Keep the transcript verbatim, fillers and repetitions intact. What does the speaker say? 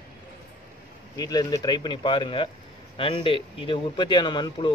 வீட்டில் இருந்து ட்ரை பண்ணி பாருங்கள். அண்டு இது உற்பத்தியான மண்புழு.